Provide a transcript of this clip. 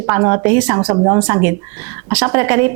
पानं तेही समजावून सांगेन. अशा प्रकारे.